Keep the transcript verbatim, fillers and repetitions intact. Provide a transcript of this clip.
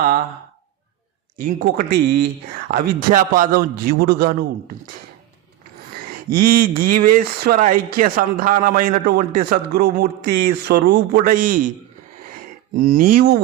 ఇంకొకటి అవిద్యాపాదం జీవుడుగాను ఉంటుంది. ఈ జీవేశ్వర ఐక్య సంధానమైనటువంటి సద్గురుమూర్తి స్వరూపుడై నీవు.